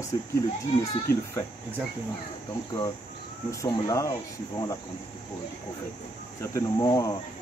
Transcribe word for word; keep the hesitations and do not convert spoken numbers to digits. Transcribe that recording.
Ce qu'il dit, mais ce qu'il fait. Exactement. Donc, euh, nous sommes là suivant la conduite du prophète. Certainement,